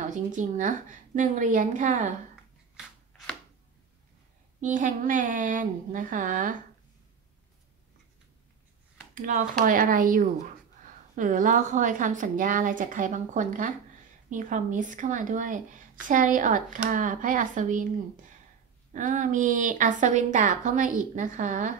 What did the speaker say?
จริงๆนะ1 เหรียญค่ะ มี Hanged Man นะคะ รอคอยอะไรอยู่ หรือรอคอยคำสัญญาอะไรจากใครบางคนคะ มี promise เข้ามาด้วย Chariot ค่ะไพ่อัศวิน มีอัศวินดาบเข้ามาอีกนะคะ